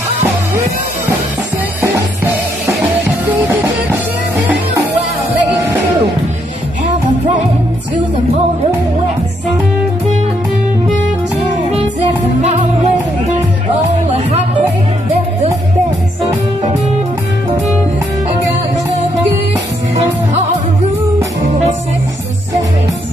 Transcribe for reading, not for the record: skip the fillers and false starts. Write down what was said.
Have a plan to the motorway. Take my way, oh, a highway, that's the best. I got the gates on Route 66.